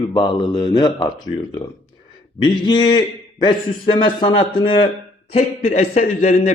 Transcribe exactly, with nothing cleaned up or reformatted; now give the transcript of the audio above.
Bağlılığını artırıyordu. Bilgiyi ve süsleme sanatını tek bir eser üzerinde.